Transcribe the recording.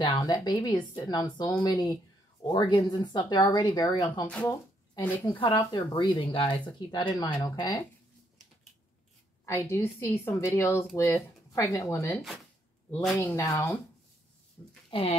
Down. That baby is sitting on so many organs and stuff. They're already very uncomfortable, and it can cut off their breathing, guys. So keep that in mind, okay? I do see some videos with pregnant women laying down and